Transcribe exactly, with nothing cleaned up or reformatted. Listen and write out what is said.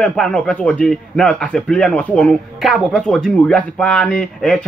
Mpa na ɔpɛ sɛ ɔgye na as a player na ɔso wɔ no cup ɔpɛ sɛ ɔgye no wɔ wiase paa ne ɛyɛ.